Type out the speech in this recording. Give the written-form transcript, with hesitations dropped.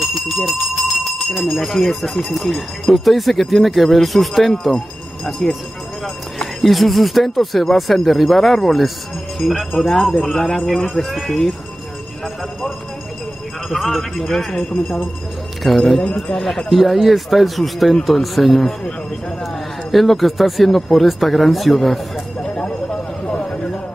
Restituyeron. Créanmelo, así es, así sencillo. Usted dice que tiene que ver sustento. Así es. Y su sustento se basa en derribar árboles. Sí, podar, derribar árboles, restituir. Pues le he comentado. Caray. Y ahí está el sustento del Señor. Es lo que está haciendo por esta gran ciudad.